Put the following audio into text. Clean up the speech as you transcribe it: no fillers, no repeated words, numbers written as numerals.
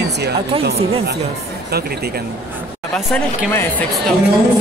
Acá hay silencios. Todo criticando. Pasó el esquema de sexto.